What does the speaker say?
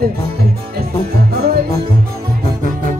Ay.